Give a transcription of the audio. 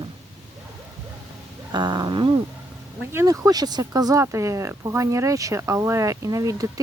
Ну, мені не хочеться казати погані речі, але і навіть дитина.